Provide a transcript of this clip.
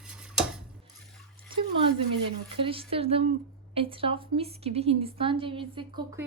Tüm malzemelerimi karıştırdım. Etraf mis gibi Hindistan cevizi kokuyor.